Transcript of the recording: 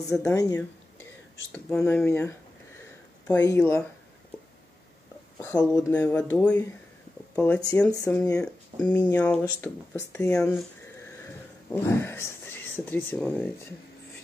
Задание, чтобы она меня поила холодной водой, полотенце мне меняла, чтобы постоянно. Ой, смотрите, вон, видите.